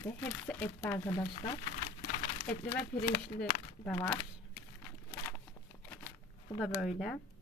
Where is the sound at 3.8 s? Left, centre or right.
Centre.